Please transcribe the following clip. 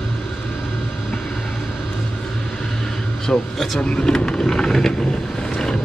So that's what I'm gonna do.